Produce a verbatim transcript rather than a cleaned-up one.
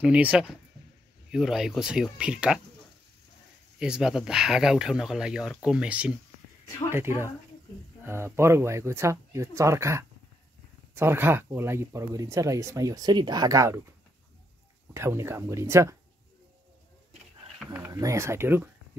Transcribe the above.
हुनेछ। यो रहेको छ यो फिर्का। यसबाट धागा उठाउनको लागि अर्को मेसिन त्यतातिर प्रयोग भएको छ। यो चर्खा चर्खाको लागि प्रयोग गरिन्छ र यसमा यसरी धागाहरू उठाउने काम गरिन्छ। नयाँ साथीहरू।